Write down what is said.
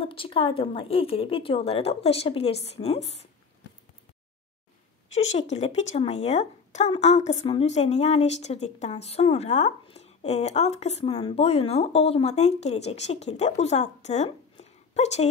Çıkardığımla ilgili videolara da ulaşabilirsiniz. Şu şekilde pijamayı tam A kısmının üzerine yerleştirdikten sonra alt kısmının boyunu oğluma denk gelecek şekilde uzattım. Paçayı